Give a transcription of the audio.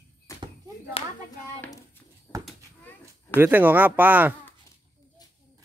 Duitnya nggak ngapa?